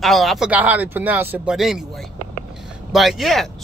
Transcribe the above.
I forgot how they pronounce it, but anyway. But yeah,